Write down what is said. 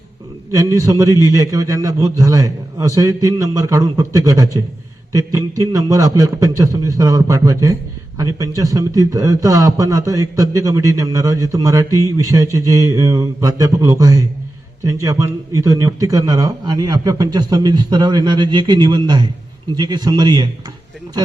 ज्यांनी समरी लिहिली आहे किंवा ज्यांना बोध झाला आहे, असे तीन नंबर काढून प्रत्येक गटाचे ते तीन तीन नंबर आपल्याला पंचायत समिती स्तरावर पाठवायचे आहे. आणि पंचायत समितीत आपण आता एक तज्ज्ञ कमिटी नेमणार आहोत, जिथं मराठी विषयाचे जे प्राध्यापक लोक आहे त्यांची आपण इथं नियुक्ती करणार आहोत. आणि आपल्या पंचायत समिती स्तरावर येणारे जे काही निबंध आहे, जे काही समरी आहे, त्यांच्या.